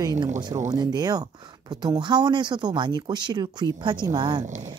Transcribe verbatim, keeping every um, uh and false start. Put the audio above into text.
있는 곳으로 오는데요. 보통 화원에서도 많이 꽃씨를 구입하지만